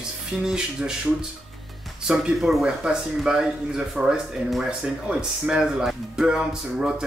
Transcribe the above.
Finished the shoot, some people were passing by in the forest and were saying, oh, it smells like burnt, rotten.